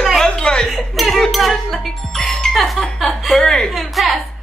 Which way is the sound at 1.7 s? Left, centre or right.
Centre.